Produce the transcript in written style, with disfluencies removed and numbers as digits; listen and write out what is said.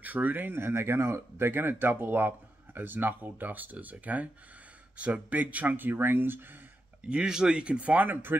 Protruding, and they're gonna double up as knuckledusters, okay? So big chunky rings. Usually you can find them pretty